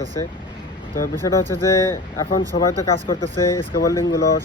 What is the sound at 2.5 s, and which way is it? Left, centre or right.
Speech, left.